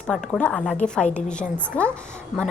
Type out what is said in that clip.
Part కూడా అలాగే 5 డివిజన్స్గా మనం.